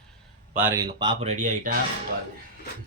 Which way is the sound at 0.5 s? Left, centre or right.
Centre.